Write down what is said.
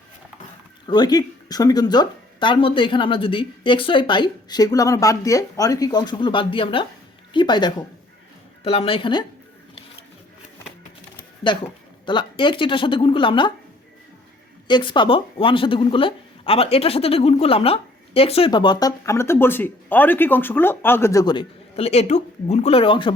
রৈখিক সমীকরণ জোট, তার মধ্যে এখানে আমরা যদি এক্স ওয়াই পাই, সেগুলো আমরা বাদ দিয়ে, অরৈখিক অংশগুলো বাদ দিয়ে আমরা কি পাই দেখো। তাহলে আমরা এখানে দেখো, তাহলে এক্স এটার সাথে গুণ করলে আমরা এক্স পাবো, ওয়ানের সাথে গুণ করলে, আবার এটার সাথে এটা গুণ করলে আমরা এক্স ওয়াই পাবো। অর্থাৎ আমরা তো বলছি অরৈখিক অংশগুলো অগ্রাহ্য করে, তাহলে এটুক গুণ করলে অংশ।